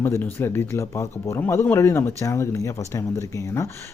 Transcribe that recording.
இந்த நியூஸில் டீட்டெயிலாக பார்க்க போகிறோம். அதுக்கு முன்னாடி நம்ம சேனலுக்கு நீங்கள் ஃபஸ்ட் டைம் வந்திருக்கீங்கன்னா